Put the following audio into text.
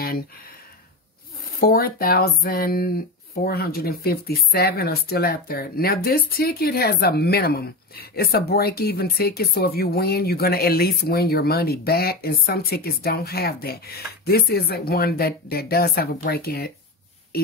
And 4,457 are still out there. Now, this ticket has a minimum. It's a break-even ticket, so if you win, you're going to at least win your money back, and some tickets don't have that. This is one that does have a break-even.